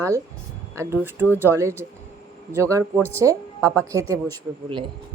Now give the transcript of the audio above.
আর দুষ্টু জলের জোগাড় করছে, পাপা খেতে বসবে বলে।